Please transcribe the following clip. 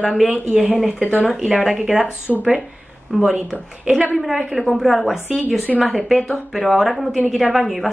También, y es en este tono y la verdad que queda súper bonito. Es la primera vez que le compro algo así. Yo soy más de petos, pero ahora como tiene que ir al baño y va